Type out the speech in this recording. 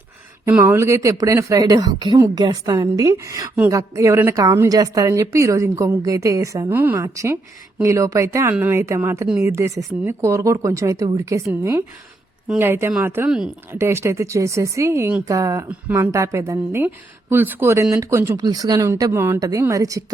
నేను మామూలుగా అయితే ఎప్పుడైనా ఫ్రైడే ఒకే ముగ్గేస్తానండి. ఇంకా ఎవరైనా కామెంట్ చేస్తారని చెప్పి ఈరోజు ఇంకో ముగ్గు అయితే వేసాను మార్చి. ఈ లోపు అయితే అన్నం అయితే మాత్రం నీరు తీసేసింది, కూర కూడా కొంచెం అయితే ఉడికేసింది. ఇంకా అయితే మాత్రం టేస్ట్ అయితే చేసేసి ఇంకా మంట ఆపేదండి. పులుసు కూర ఏంటంటే కొంచెం పులుసుగానే ఉంటే బాగుంటుంది, మరి చిక్క.